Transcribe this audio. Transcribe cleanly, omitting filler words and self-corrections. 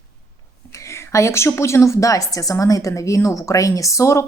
А якщо Путіну вдасться заманити на війну в Україні 40